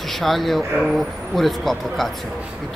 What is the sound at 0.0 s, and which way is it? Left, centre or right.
Speech, centre.